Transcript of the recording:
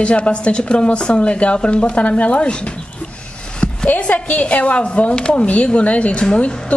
Já bastante promoção legal pra me botar na minha lojinha. Esse aqui é o Avon Comigo, né, gente? Muito